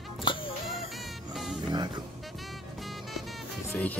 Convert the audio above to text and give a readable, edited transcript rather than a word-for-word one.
You're not going. He's aching.